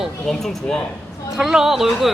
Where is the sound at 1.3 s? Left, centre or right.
Centre.